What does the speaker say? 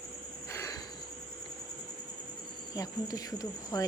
এখন তো শুধু ভয়।